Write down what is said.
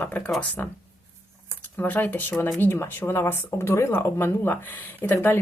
Прекрасна. Вважайте, що вона відьма, що вона вас обдурила, обманула і так далі.